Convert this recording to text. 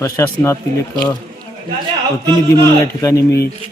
प्रशासनातील एक प्रतिनिधी म्हणून या ठिकाणी मी.